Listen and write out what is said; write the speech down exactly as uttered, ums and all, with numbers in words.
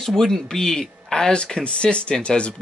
Wouldn't be as consistent as